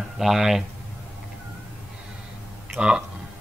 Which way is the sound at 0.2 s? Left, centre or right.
Centre.